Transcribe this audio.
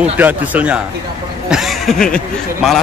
Muda dieselnya. Malah.